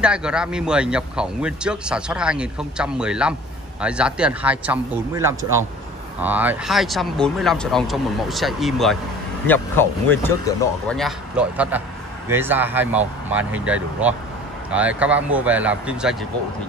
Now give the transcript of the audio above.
Hyundai Grand i10 nhập khẩu nguyên chiếc, sản xuất 2015. Đấy, giá tiền 245 triệu đồng. Đấy, 245 triệu đồng cho một mẫu xe i10 nhập khẩu nguyên chiếc từ Ấn Độ các bác nhá. Nội thất này, ghế da hai màu, màn hình đầy đủ rồi. Đấy, các bác mua về làm kinh doanh dịch vụ thì